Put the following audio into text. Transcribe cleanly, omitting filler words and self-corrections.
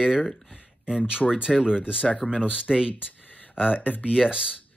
And Troy Taylor, the Sacramento State FBS.